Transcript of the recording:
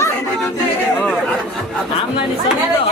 आम्दानी।